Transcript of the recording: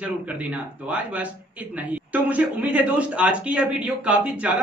जरूर कर देना। तो आज बस इतना ही। तो मुझे उम्मीद है दोस्त आज की यह वीडियो काफी ज्यादा।